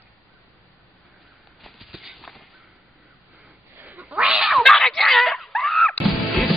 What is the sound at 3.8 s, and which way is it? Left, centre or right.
Cat, right.